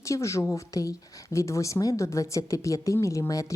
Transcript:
Жовтий від 8 до 25 мм.